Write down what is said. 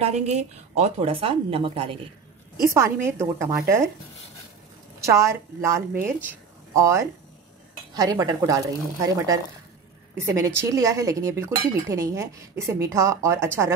डालेंगे और थोड़ा सा नमक डालेंगे। इस पानी में 2 टमाटर, 4 लाल मिर्च और हरे मटर को डाल रही हूँ। हरे मटर इसे मैंने छील लिया है, लेकिन ये बिल्कुल भी मीठे नहीं है। इसे मीठा और अच्छा रंग।